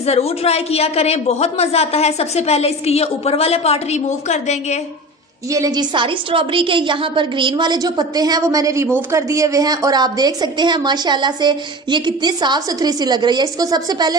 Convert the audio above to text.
ज़रूर ट्राई किया करें, बहुत मज़ा आता है। सबसे पहले इसके ये ऊपर वाले पार्ट रिमूव कर देंगे। ये लें जी, सारी स्ट्रॉबेरी के यहाँ पर ग्रीन वाले जो पत्ते हैं वो मैंने रिमूव कर दिए हुए हैं और आप देख सकते हैं माशाल्लाह से ये कितनी साफ सुथरी सी लग रही है। इसको सबसे पहले